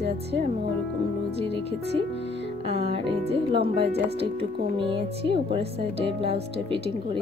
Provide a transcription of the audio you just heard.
আছে, আমি ওরকম লুজই রেখেছি। আর এই যে লম্বায় জাস্ট একটু কমিয়েছি, উপরের সাইডে ব্লাউজটা ফিটিং করে।